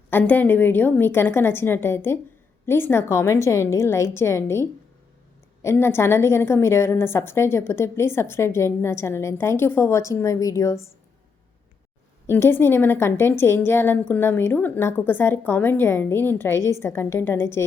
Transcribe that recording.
అంతే అండి వీడియో. మీకు కనుక నచ్చినట్టయితే ప్లీజ్ నాకు కామెంట్ చేయండి, లైక్ చేయండి. అండ్ నా ఛానల్ని కనుక మీరు ఎవరైనా సబ్స్క్రైబ్ చేయకపోతే ప్లీజ్ సబ్స్క్రైబ్ చేయండి నా channel. And thank you for watching my videos. In case నేను ఏమైనా కంటెంట్ చేంజ్ చేయాలనుకున్నా మీరు నాకు ఒకసారి కామెంట్ చేయండి, నేను ట్రై చేస్తాను కంటెంట్ అనేది.